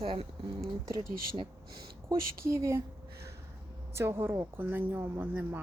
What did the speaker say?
Це трирічний кущ ківі. Цього року на ньому нема.